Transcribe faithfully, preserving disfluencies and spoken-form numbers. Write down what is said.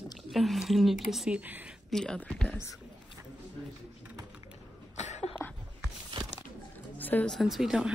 And then you just see the other desk. So since we don't